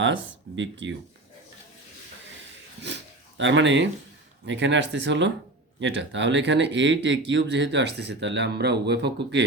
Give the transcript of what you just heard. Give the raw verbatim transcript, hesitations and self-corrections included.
B cube. তার মানে এখানে আসতেছে হলো এটা। তাহলে এখানে এইট এ কিউব যেহেতু আসতেছে, তাহলে আমরা উভয় পক্ষকে।